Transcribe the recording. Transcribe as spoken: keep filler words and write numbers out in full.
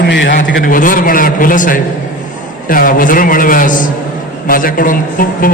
मी ह्या ठिकाणी वधूवर मेळावा ठेवलाच आहे. त्या वधूवर मेळाव्यास माझ्याकडून खूप खूप.